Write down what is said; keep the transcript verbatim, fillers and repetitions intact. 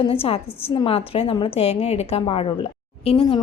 ഒന്ന് ചതച്ച് മാത്രമേ നമ്മൾ തേങ്ങ എടുക്കാൻ പാടുള്ളൂ. ഇനി നമുക്ക്.